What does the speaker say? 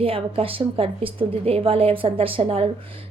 అవకాశం కనిపిస్తుంది. దేవాలయం సందర్శనాలను.